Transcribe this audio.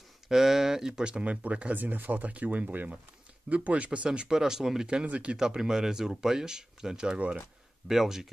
E depois também, por acaso, ainda falta aqui o emblema. Depois passamos para as sul-americanas. Aqui está primeiro as europeias. Portanto, já agora, Bélgica.